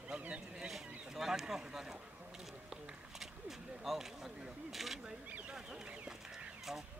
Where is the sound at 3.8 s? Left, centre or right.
Centre.